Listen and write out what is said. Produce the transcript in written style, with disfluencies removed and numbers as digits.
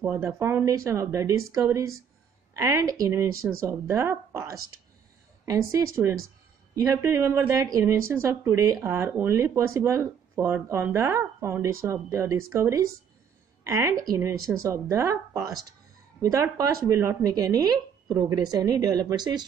For the foundation of the discoveries and inventions of the past. And see students, you have to remember that inventions of today are only possible for on the foundation of the discoveries and inventions of the past. Without past, we will not make any progress, any development. See.